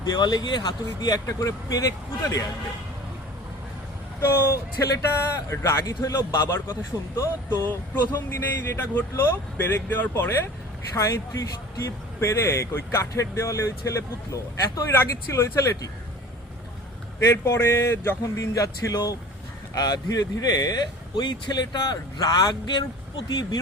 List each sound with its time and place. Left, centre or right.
0.0 s speech: left
4.2 s speech: left
8.0 s speech: left
10.9 s speech: left
17.2 s speech: left
18.2 s speech: left
21.2 s speech: left